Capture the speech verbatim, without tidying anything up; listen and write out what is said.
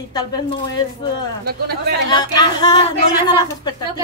Y tal vez no es... Uh, Lo que uno espera. Ajá, no llena las expectativas.